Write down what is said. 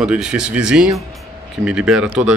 Do edifício vizinho, que me libera toda